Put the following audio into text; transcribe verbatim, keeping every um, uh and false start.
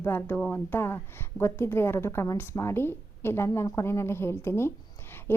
ಬಾರ್ದು ಅಂತ ಗೊತ್ತಿದ್ದರೆ ಯಾರಾದರೂ ಕಮೆಂಟ್ಸ್ ಮಾಡಿ, ಇಲ್ಲಾಂದ್ರೆ ನಾನು ಕೊನೆಯಲ್ಲಿ ಹೇಳ್ತೀನಿ.